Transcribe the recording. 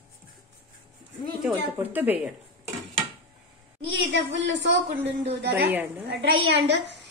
ಇತ್ತೆ ಒಂತೆ ಪೊರ್ತು ಬೇಯಡ್. ನೀರಿದ full ಸೋಕುಂಡು. Dry and. Dry and.